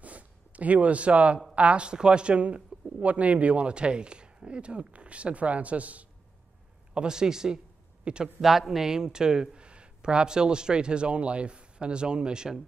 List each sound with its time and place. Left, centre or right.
0.0 s a sound: right
1.5 s speech: right
6.9 s a man's voice: right
8.4 s speech: centre